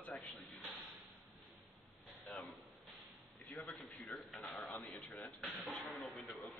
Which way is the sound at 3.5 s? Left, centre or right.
Centre.